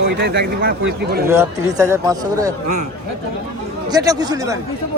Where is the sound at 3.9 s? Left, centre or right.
Centre.